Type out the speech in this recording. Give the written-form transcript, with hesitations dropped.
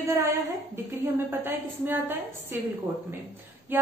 अगर आया है, डिक्री हमें पता है किसमें आता है, सिविल कोर्ट में। या।